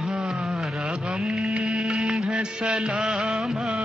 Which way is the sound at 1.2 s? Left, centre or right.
Centre.